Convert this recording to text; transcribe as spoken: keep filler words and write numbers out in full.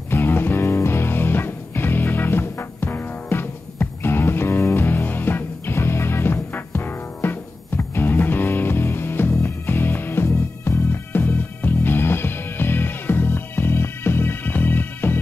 (no speech)